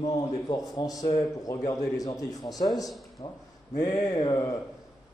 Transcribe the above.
Des ports français pour regarder les Antilles françaises, hein, mais